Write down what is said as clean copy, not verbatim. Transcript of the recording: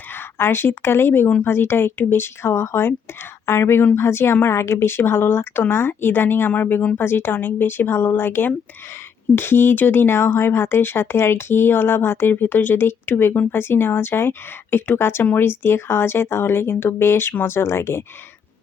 আর শীতকালেই বেগুন ভাজিটা একটু বেশি খাওয়া হয়। আর বেগুন ভাজি আমার আগে বেশি ভালো লাগতো না, ইদানিং আমার বেগুন ভাজিটা অনেক বেশি ভালো লাগে। ঘি যদি নেওয়া হয় ভাতের সাথে, আর ঘিওয়ালা ভাতের ভিতর যদি একটু বেগুন ভাজি নেওয়া যায়, একটু কাঁচামরিচ দিয়ে খাওয়া যায়, তাহলে কিন্তু বেশ মজা লাগে।